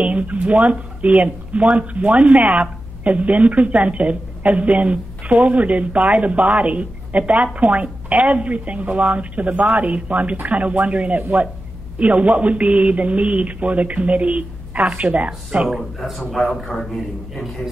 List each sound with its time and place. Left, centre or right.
0.0 s speech: right
16.0 s a man's voice: centre